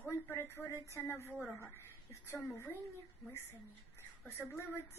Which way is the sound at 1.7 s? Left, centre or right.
Left.